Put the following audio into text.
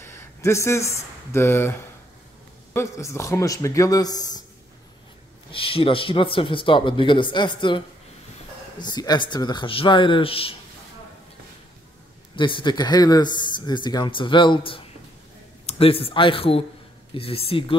This is the Chumash Megillas Shir Hashirim. Let's start with Megillas Esther. See Esther with the Achashverosh. This is the Koheles. This is the ganze Welt. This is Eichu. If you see good.